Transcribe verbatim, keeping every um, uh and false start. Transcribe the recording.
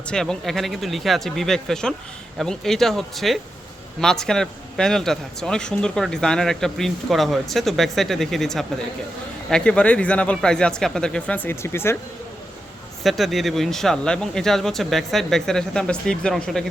আছে এবং এখানে কিন্তু লেখা আছে বিবেক ফ্যাশন এবং এইটা হচ্ছে মাঝখানের প্যানেলটা থাকছে। অনেক সুন্দর করে ডিজাইনার একটা প্রিন্ট করা হয়েছে। তো ব্যাক সাইডটা দেখিয়ে দিচ্ছি আপনাদেরকে। একেবারে রিজনেবল প্রাইসে আজকে আপনাদেরকে ফ্রেন্ডস এই থ্রি পিসের সেটটা দিয়ে দেবো ইনশাআল্লাহ। এবং এটা আসবে হচ্ছে back side. Back সাইডের সাথে আমরা স্লিভসের অংশটা।